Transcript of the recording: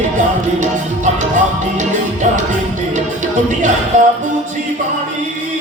গাড়ি, আমি ভাবি এই গাড়িতে তুমি আইলা বুঝি বাড়ি।